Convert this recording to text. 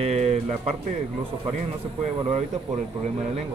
La parte glosofaríngea no se puede evaluar ahorita por el problema de la lengua.